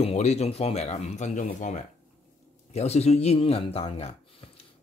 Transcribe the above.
用我呢種 format 啊，5分鐘嘅 format，有少少煙韌彈牙。